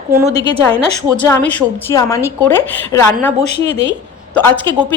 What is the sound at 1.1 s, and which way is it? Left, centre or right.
A woman's voice, centre.